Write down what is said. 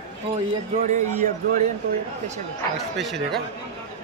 हो, एक जोड आहे, ही एक जोड आहे आणि तो एक स्पेशल आहे. स्पेशल आहे का?